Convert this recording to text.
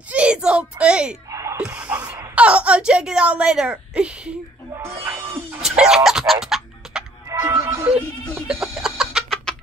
Jeez, oh, Pete. I'll check it out later. Oh, okay.